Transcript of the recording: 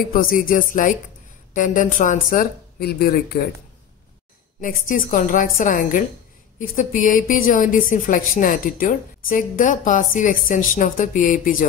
Procedures like tendon transfer will be required. Next is contracture angle. If the PIP joint is in flexion attitude, check the passive extension of the PIP joint.